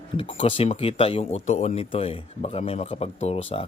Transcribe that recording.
Hindi ko kasi makita yung auto on nito eh. Baka may makapagturo sa